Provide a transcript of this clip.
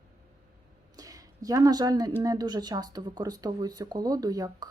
Я, на жаль, не дуже часто використовую цю колоду як